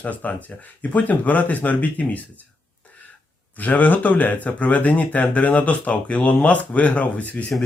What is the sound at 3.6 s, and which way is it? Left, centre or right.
Speech, left.